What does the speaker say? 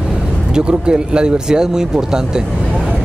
Yo creo que la diversidad es muy importante.